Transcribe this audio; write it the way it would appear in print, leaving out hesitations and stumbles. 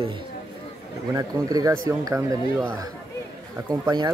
Una congregación que han venido a acompañar.